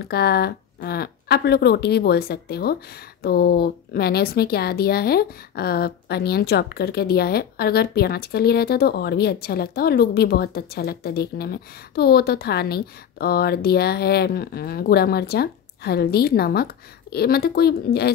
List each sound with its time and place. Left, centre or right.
0.0 s speech: left